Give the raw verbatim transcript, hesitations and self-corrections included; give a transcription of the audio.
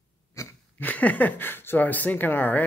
So I was thinking, all right.